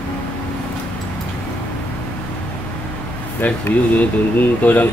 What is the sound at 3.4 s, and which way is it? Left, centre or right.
Speech, left.